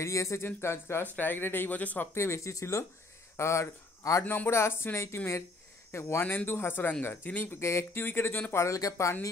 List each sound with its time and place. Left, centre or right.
0.0 s speech: left
1.1 s speech: left
2.1 s speech: left
4.2 s speech: left
4.5 s speech: left
7.6 s speech: left
8.6 s speech: left